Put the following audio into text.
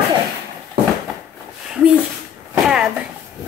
Okay. We have.